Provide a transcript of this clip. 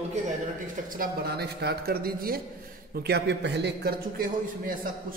के resonating structure आप बनाने स्टार्ट कर दीजिए, क्योंकि आप ये पहले कर चुके हो, इसमें ऐसा कुछ।